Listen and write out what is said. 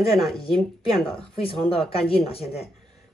现在呢，已经变得非常的干净了。现在。